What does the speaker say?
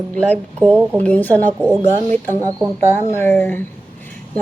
Live ko kung giunsa nako og gamit ang akong tanner.